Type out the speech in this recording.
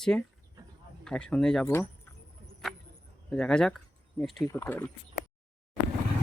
একসঙ্গে যাবো, দেখা যাক নেক্সট কী করতে পারি।